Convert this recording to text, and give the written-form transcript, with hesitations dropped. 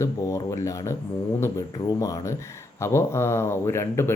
ബോർവെല്ലാണ്, 3 ബെഡ്റൂമാണ്. അപ്പോൾ 2.